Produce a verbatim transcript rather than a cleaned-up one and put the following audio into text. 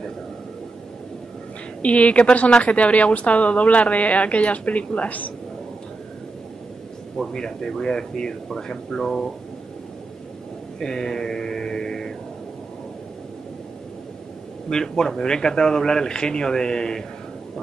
¿Y qué personaje te habría gustado doblar de aquellas películas? Pues mira, te voy a decir, por ejemplo, eh, bueno, me hubiera encantado doblar el genio de...